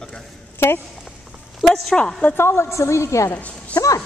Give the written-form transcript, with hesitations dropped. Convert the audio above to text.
Okay? Okay? Let's try. Let's all look silly together. Come on.